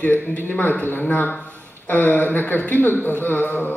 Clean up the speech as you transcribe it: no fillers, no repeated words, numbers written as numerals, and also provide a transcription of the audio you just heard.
Внимательно на картину.